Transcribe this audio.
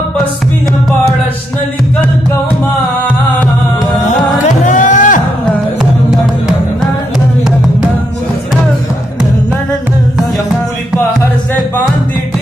په سپینه پاړه شنه لیکل کومه. یا ښکلي په هر ځای باندې.